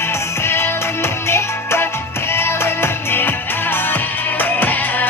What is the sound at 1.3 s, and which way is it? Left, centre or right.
Music, left.